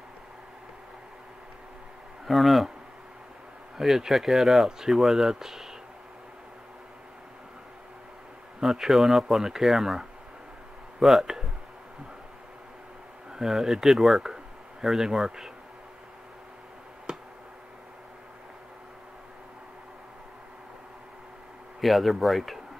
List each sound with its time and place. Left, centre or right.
2.2 s speech: centre
3.7 s speech: centre
8.6 s speech: centre
13.3 s speech: centre
17.1 s a sound: centre
21.8 s speech: centre